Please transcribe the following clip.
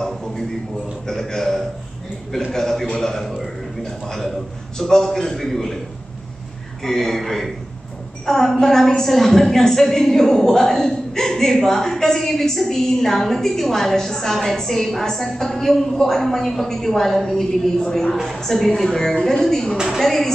Kung hindi mo talaga pinagkakatiwalaan or minamahal, ano. So bakit ka nag-renew ulit kay Ray? Maraming salamat nga sa renewal. Di ba? Kasi ibig sabihin lang, nagtitiwala siya sa akin. Same as, yung kung ano man yung pagtitiwala binibigay ko rin sa Beautederm. Ganun din yung nare.